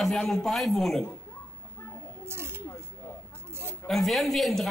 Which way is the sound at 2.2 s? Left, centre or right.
Right.